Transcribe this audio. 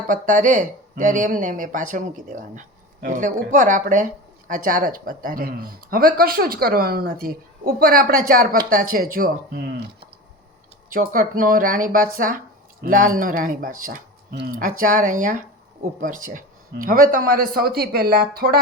પત્તા રે ત્યારે એમને એમ એ પાછળ મૂકી દેવાના. એટલે ઉપર આપણે આ ચાર જ પત્તા રે. હવે કશું જ કરવાનું નથી. ઉપર આપણા ચાર પત્તા છે, જો. ચોકટનો રાણી બાદશાહ, લાલનો રાણી બાદશાહ, આ ચાર અહીંયા ઉપર છે. હવે તમારે સૌથી પહેલાં થોડા